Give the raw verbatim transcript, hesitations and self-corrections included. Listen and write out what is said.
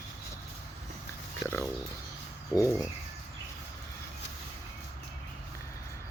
Караул. О.